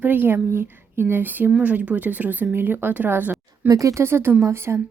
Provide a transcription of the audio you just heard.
Приємні і не всі можуть бути зрозумілі одразу. Микита задумався.